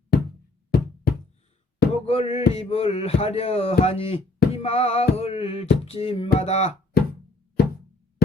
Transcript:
복을 입을 하려 하니 이 마을 집집마다.